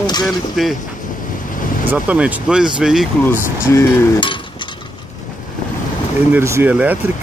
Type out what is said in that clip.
VLT. Exatamente, dois veículos de energia elétrica.